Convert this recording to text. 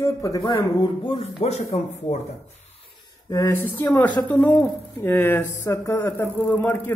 Поднимаем руль, больше комфорта. Система шатунов от торговой марки.